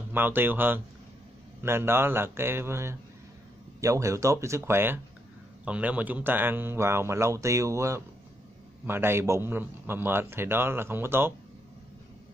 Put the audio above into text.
Mau tiêu hơn. Nên đó là cái dấu hiệu tốt cho sức khỏe. Còn nếu mà chúng ta ăn vào mà lâu tiêu á, mà đầy bụng mà mệt thì đó là không có tốt.